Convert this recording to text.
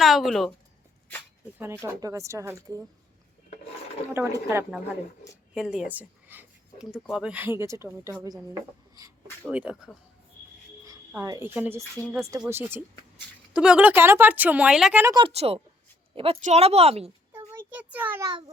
না ওগুলো। এখানে টমেটো গাছটা হালকা মোটামুটি খারাপ না, ভালোই হেলদি আছে, কিন্তু কবে হয়ে গেছে টমেটো হবে জানি না। ওই দেখো। আর এখানে যে সিম গাছটা বসিয়েছি, তুমি ওগুলো কেন পারছো? ময়লা কেন করছো? এবার চড়াবো আমি। তোমাকে চড়াবো।